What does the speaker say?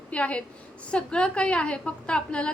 आहेत, सगळं काही आहे, फक्त आपल्याला.